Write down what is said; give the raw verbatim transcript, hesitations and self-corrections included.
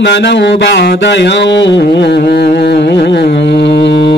أو بعض يوم.